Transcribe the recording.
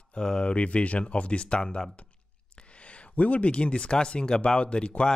revision of this standard. We will begin discussing about the